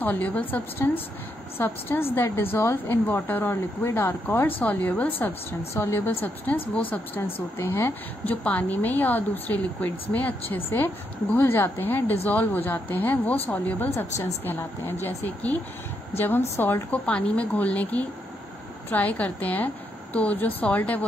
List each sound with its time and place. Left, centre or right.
0.0 s a woman's voice: centre
0.8 s a woman's voice: left